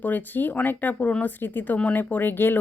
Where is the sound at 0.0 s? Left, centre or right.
Left.